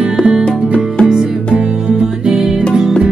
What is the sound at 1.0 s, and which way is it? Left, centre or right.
Music, centre.